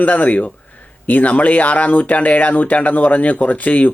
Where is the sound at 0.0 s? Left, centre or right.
Left.